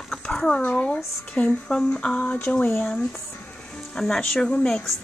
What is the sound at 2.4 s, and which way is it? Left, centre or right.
Speech, left.